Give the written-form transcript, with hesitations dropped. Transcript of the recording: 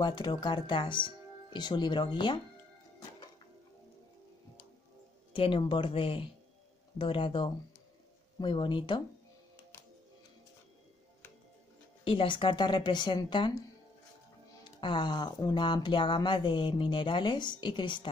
Cuatro cartas y su libro guía. Tiene un borde dorado muy bonito. Y las cartas representan a una amplia gama de minerales y cristales.